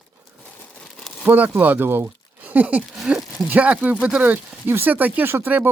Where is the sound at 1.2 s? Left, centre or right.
Right.